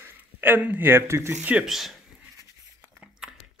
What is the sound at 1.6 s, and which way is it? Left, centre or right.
Speech, centre.